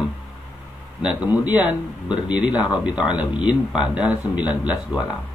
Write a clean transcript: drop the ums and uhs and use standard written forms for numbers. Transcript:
Nah, kemudian berdirilah Rabithah Alawiyin pada 1928.